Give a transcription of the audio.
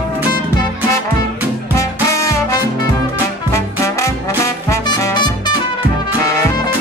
(no speech)